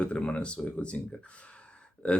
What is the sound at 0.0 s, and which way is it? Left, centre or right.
Speech, left.